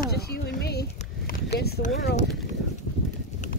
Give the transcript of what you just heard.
Just you and me against the world.